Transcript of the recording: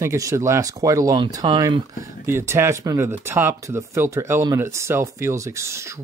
Think it should last quite a long time. The attachment of the top to the filter element itself feels extremely